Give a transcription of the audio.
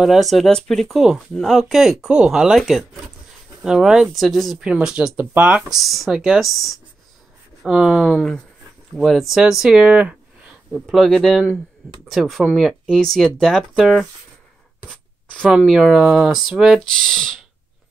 That's pretty cool. Okay, cool. I like it. All right, so this is pretty much just the box, I guess. What it says here, you plug it in to from your AC adapter, from your switch.